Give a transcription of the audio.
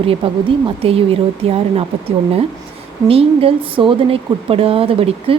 பகுதி மத்தேயு 26:41. நீங்கள் சோதனைக்குட்படாதபடிக்கு.